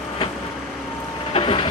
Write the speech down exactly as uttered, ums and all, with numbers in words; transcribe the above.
(no speech)